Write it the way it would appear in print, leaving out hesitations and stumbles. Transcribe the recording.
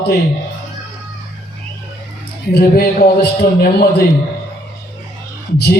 ಇರಬೇಕಾದಷ್ಟು ನೆಮ್ಮದಿ.